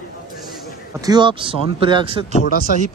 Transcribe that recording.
साथियों, आप सोनप्रयाग से थोड़ा सा ही